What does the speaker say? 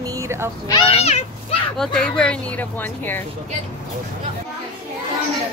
Need of one. Well, they were in need of one here.